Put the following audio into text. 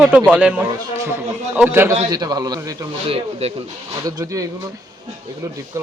ছোট বলের মধ্যে। ছোট বল। যার কাছে যেটা ভালো লাগে। এটার মধ্যে দেখেন, আমাদের যদিও এগুলো ডিপ।